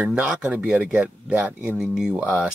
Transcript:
You're not going to be able to get that in the new